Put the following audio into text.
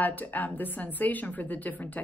The sensation for the different